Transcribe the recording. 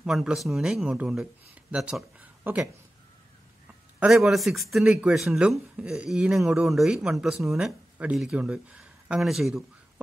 1 plus ന്യൂവിനെ ഇങ്ങോട്ട് കൊണ്ടുപോയി. That's all. Okay, അതേപോലെ സിക്സ്ത്തിന്റെ ഇക്വേഷനിലും ഈനെ ഇങ്ങോട്ട് കൊണ്ടുപോയി, 1 പ്ലസ് ന്യൂവിനെ അടിയിലേക്ക് കൊണ്ടുപോയി, അങ്ങനെ ചെയ്തു.